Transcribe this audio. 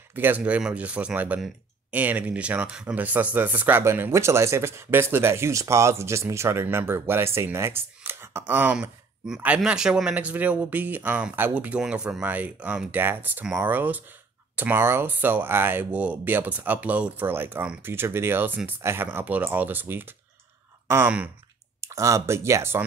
If you guys enjoyed, remember just force the like button. And if you're new to the channel, remember to subscribe button with your lifesavers. Basically, that huge pause was just me trying to remember what I say next. I'm not sure what my next video will be. I will be going over my dad's tomorrow, so I will be able to upload for like future videos since I haven't uploaded all this week. But yeah, so I'm